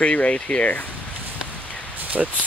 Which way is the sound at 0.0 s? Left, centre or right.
Left.